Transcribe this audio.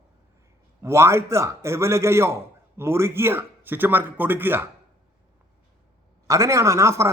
വാഴ്ത്തുക, എവലുകയോ, മുറുകിയ, ശിഷ്യന്മാർക്ക് കൊടുക്കുക. അതിനെയാണ് അനാഫറ.